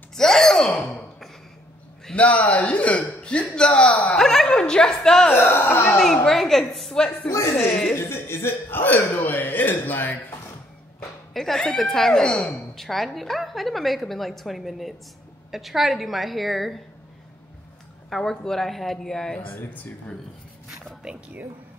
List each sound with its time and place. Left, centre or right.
0.1 s gasp: centre
2.1 s speech: left
4.2 s speech: centre
5.3 s speech: left
6.2 s a woman's voice: centre
7.2 s speech: left
11.0 s speech: centre
12.7 s a woman's voice: centre
18.1 s speech: centre
19.5 s speech: left
20.8 s a woman's voice: centre